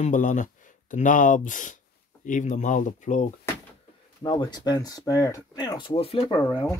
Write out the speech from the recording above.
Symbol on it, the knobs, even the molded plug. No expense spared. Now, so we'll flip her around.